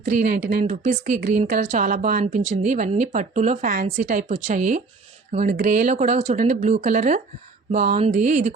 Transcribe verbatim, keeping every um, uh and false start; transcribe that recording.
Three ninety nine రూపీస్కి green colour చాలా బాగా అనిపించింది. ఇవన్నీ పట్టులో ఫ్యాన్సీ టైప్ వచ్చాయి. ఇదిగోండి, గ్రేలో కూడా చూడండి, బ్లూ కలర్ బాగుంది ఇది.